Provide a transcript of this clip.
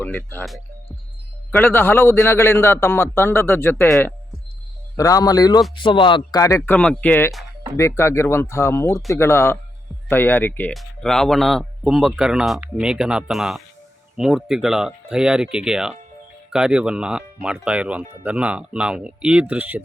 ಕೊಂಡಿದ್ದಾರೆ. ಕಳೆದ ಹಲವು ದಿನಗಳಿಂದ ತಮ್ಮ ತಂಡದ ಜೊತೆ ರಾಮಲೀಲೋತ್ಸವ ಕಾರ್ಯಕ್ರಮಕ್ಕೆ ಬೇಕಾಗಿರುವಂತಹ ಮೂರ್ತಿಗಳ ತಯಾರಿಕೆ, ರಾವಣ, ಕುಂಭಕರ್ಣ, ಮೇಘನಾಥನ ಮೂರ್ತಿಗಳ ತಯಾರಿಕೆಗೆ ಕಾರ್ಯವನ್ನು ಮಾಡ್ತಾ ಇರುವಂಥದ್ದನ್ನು ನಾವು ಈ ದೃಶ್ಯದಲ್ಲಿ.